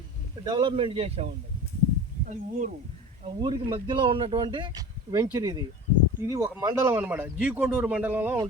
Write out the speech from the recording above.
Development చేసామండి. అది ఊరు, ఆ ఊరికి మధ్యలో ఉన్నటువంటి వెంచర్ ఇది. ఇది ఒక మండలం అనమాట, జీకొండూరు మండలంలో.